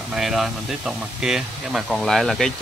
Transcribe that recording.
Này rồi mình tiếp tục mặt kia, cái mặt còn lại là cái.